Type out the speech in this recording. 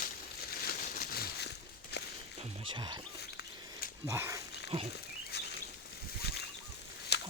ธรรมชาติบ้านเฮา